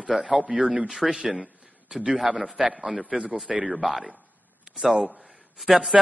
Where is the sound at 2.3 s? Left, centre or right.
Right.